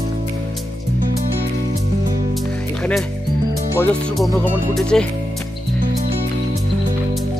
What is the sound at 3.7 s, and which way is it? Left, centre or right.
Speech, centre.